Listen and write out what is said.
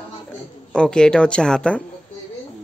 ওকে, এটা হচ্ছে হাতা।